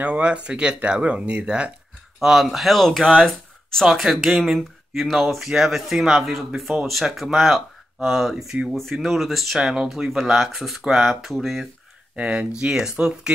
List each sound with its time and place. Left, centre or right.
0.0 s speech: right
2.1 s speech: centre
12.2 s speech: centre